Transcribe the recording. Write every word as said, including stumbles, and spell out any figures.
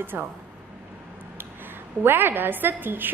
Where does the teacher